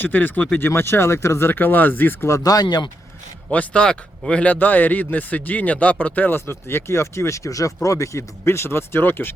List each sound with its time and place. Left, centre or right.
0.0 s speech: left
2.3 s speech: left
3.5 s speech: centre